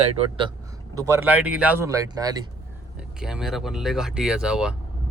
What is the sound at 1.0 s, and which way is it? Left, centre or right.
Speech, centre.